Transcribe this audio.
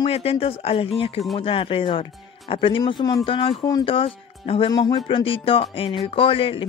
Muy atentos a las líneas que encuentran alrededor. Aprendimos un montón hoy juntos. Nos vemos muy prontito en el cole. Les